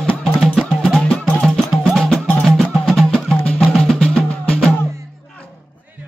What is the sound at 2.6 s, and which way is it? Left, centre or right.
Music, centre.